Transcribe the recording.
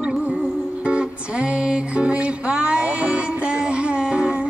Take me by the hand.